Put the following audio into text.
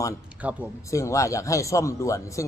ครับผม ซึ่งว่าอยากให้ซ่อมด่วนซึ่ง